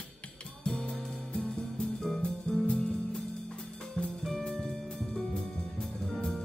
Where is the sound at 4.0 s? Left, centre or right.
Left.